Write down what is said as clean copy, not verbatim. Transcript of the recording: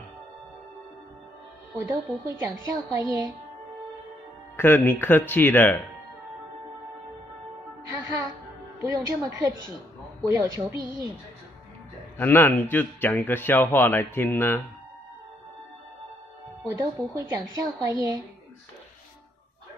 我都不会讲笑话耶。你客气了。哈哈，不用这么客气，我有求必应。啊，那你就讲一个笑话来听呢。我都不会讲笑话耶。